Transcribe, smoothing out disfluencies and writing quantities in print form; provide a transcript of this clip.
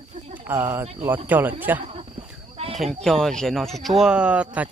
los cog lawm thiab. Kheev cog zem no tsuag tsuag tag.